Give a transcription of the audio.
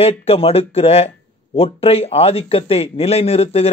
கேட்க மறுக்கிற ஒற்றை ஆதிக்கத்தை நிலைநிறுத்துகிற.